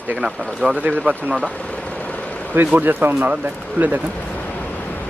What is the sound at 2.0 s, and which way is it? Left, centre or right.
Vehicle, left.